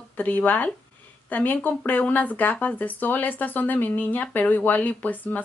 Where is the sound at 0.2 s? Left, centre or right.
Left.